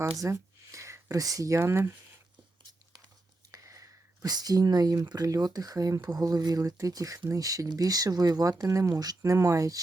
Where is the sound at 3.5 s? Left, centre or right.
Right.